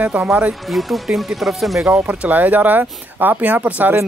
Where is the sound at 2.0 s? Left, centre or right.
Right.